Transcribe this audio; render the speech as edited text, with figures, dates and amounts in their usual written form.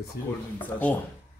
הכל נמצא שם.